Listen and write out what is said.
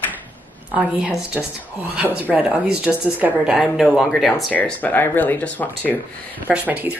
Augie has just, oh, that was red. Augie's just discovered I'm no longer downstairs, but I really just want to brush my teeth.